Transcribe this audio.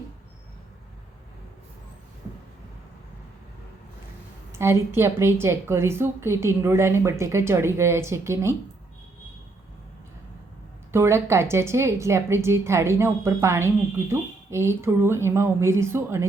આ રીતથી આપણે ચેક કરીશું કે ટીંડોળા અને બટેકા ચડી ગયા છે કે નહીં. થોડાક કાચા છે એટલે આપણે જે થાળીના ઉપર પાણી મૂક્યું હતું એ થોડું એમાં ઉમેરીશું અને